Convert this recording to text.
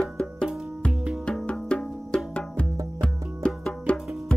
(no speech)